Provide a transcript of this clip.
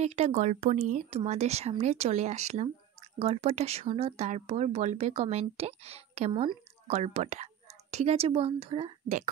একটা গল্প নিয়ে তোমাদের সামনে চলে আসলাম। গল্পটা শোনো, তারপর বলবে কমেন্টে কেমন গল্পটা। ঠিক আছে বন্ধুরা, দেখো।